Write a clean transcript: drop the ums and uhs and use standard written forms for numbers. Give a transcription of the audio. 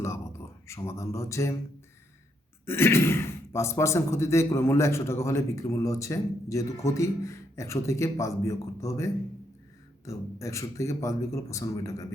লাভ হতো। সমাধানটা হচ্ছে 5% ক্ষতিতে ক্রয়মূল্য 100 টাকা হলে বিক্রয় মূল্য হচ্ছে, যেহেতু ক্ষতি 100 থেকে 5 বিয়োগ করতে হবে, তো 100 থেকে 5 বিয়োগ করলে 95 টাকা।